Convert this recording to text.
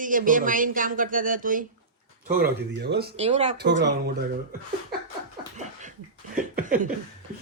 કે બે માઈન કામ કરતા હતા તોય. છોકરાઓ જીતી ગયા બસ. એવું રાખવું. છોકરાઓ મોટા કરો.